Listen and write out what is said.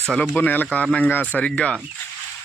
సలుబ్బు నేల కారణంగా సరిగ్గా.